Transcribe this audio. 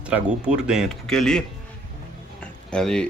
Estragou por dentro, porque ali